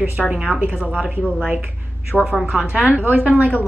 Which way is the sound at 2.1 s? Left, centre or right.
Centre.